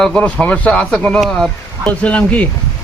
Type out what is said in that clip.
কোনো সমস্যা আছে কোনো? বলছিলাম কি,